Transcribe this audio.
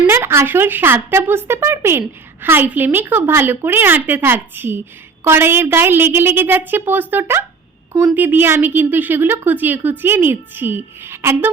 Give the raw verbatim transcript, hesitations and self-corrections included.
রান্নার আসল স্বাদটা বুঝতে পারবেন। হাই ফ্লেমে খুব ভালো করে নাড়তে থাকছি। কড়াইয়ের গায়ে লেগে লেগে যাচ্ছে পোস্তটা। খুন্তি দিয়ে আমি কিন্তু সেগুলো খুচিয়ে খুচিয়ে নিচ্ছি একদম।